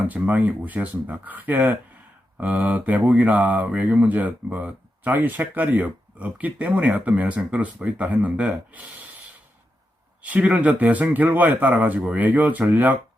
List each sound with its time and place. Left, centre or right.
0.1 s speech: centre
10.2 s speech: centre